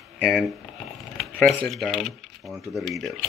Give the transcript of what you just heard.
and press it down onto the reader.